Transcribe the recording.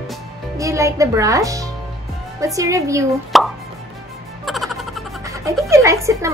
Do you like the brush? What's your review? I think he likes it.